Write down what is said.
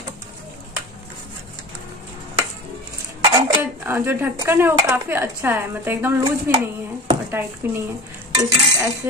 इनका जो ढक्कन है वो काफ़ी अच्छा है, मतलब एकदम लूज भी नहीं है और टाइट भी नहीं है। तो इसमें आप ऐसे।